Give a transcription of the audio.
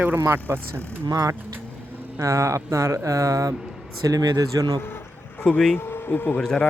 করে মাঠ পাচ্ছেন। মাঠ আপনার ছেলে মেয়েদের জন্য খুবই উপকারী। যারা।